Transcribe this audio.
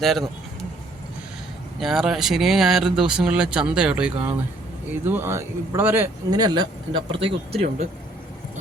ഇതായിരുന്നു ശനി ഞായർ ദിവസങ്ങളിലെ ചന്ത കേട്ടോ ഈ കാണുന്നത്. ഇത് ഇവിടെ വരെ ഇങ്ങനെയല്ല, എന്റെ അപ്പുറത്തേക്ക് ഒത്തിരി ഉണ്ട്.